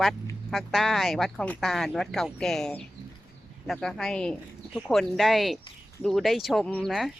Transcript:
วัดภาคใต้ วัดคลองตาล วัดเก่าแก่ แล้วก็ให้ทุกคนได้ดูได้ชมนะ